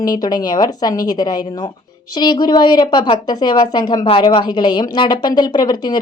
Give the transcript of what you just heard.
തുടങ്ങിയവർ സന്നിഹിതരായിരുന്നു. ശ്രീ ഗുരുവായൂരപ്പ ഭക്തസേവാ സംഘം ഭാരവാഹികളെയും നടപ്പന്തൽ പ്രവൃത്തി.